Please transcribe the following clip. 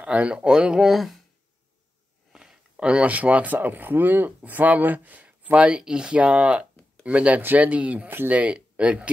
1 Euro. Einmal schwarze Acrylfarbe, weil ich ja mit der Gelli Plate.